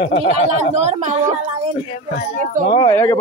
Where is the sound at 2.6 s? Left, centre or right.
Centre.